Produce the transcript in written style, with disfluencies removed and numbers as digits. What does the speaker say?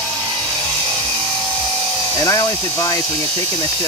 And I always advise when you're taking the